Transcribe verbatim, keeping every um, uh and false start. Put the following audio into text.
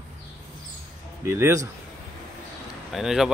Beleza? Aí nós já vai.